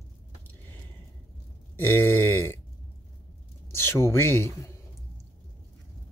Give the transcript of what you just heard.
Subí.